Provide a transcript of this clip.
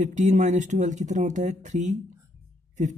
15 minus 12 कितना होता है 3।